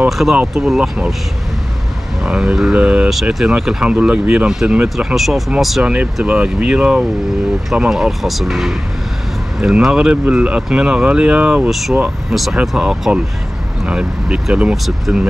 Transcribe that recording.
واخدها على الطوب الأحمر. يعني شقتي هناك الحمد لله كبيرة، 200 متر. إحنا الشقق في مصر يعني إيه بتبقى كبيرة وبتمن أرخص. المغرب الأثمنة غالية والشقق مساحتها أقل، يعني بيتكلموا في 60.